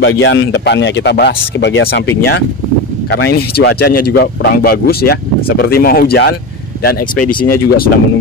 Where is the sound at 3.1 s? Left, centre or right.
Left.